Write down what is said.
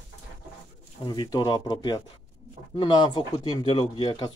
În viitorul apropiat. Nu mi-am făcut timp deloc de ca să.